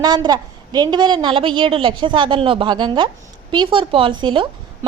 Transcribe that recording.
స్వర్ణాంధ్ర 2047 లక్ష్య సాధనలో భాగంగా P4 పాలసీలో.